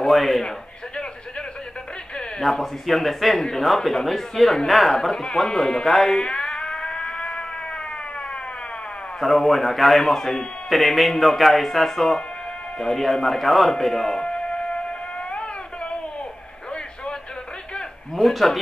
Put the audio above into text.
Bueno. Una posición decente, ¿no? Pero no hicieron nada, aparte jugando de local. Salvo, bueno, acá vemos el tremendo cabezazo que abría el marcador, pero mucho tiempo.